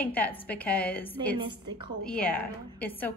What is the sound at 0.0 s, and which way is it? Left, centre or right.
A woman's voice, centre.